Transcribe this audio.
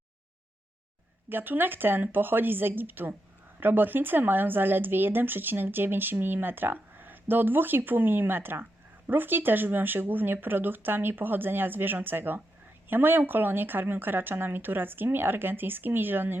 Gatunek ten pochodzi z Egiptu. Robotnice mają zaledwie 1,9 mm do 2,5 mm. Mrówki te żywią się głównie produktami pochodzenia zwierzęcego. Ja moją kolonię karmię karaczanami tureckimi, argentyńskimi zielonymi.